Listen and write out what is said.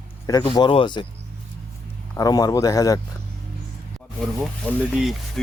এটা একটু বড় আছে, আরও মারবো, দেখা যাক। ধরবো অলরেডি।